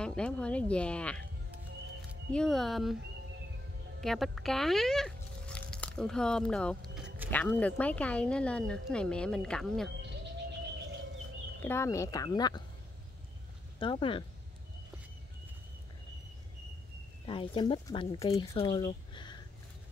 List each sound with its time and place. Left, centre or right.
0.0 s speech: centre
2.3 s speech: centre
4.0 s speech: centre
11.6 s speech: centre
13.7 s speech: centre
17.3 s speech: centre